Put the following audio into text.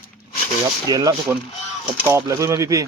โอเคครับเย็นแล้วทุกคนกรอบๆเลยเพื่อนๆพี่ๆ